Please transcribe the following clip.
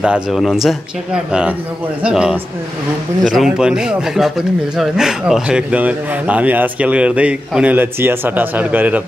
दाजु हुनुहुन्छ। रुम पनि एकदमै हामी हाँसखेल गर्दै कुनैलाई चिया सटासट गरेर।